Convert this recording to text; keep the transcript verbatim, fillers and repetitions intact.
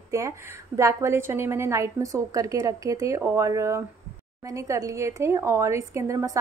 हैं ब्लैक वाले चने मैंने नाइट में सोक करके रखे थे और मैंने कर लिए थे। और इसके अंदर मसाला।